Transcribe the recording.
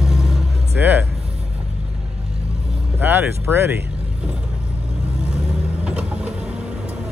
That's it. That is pretty.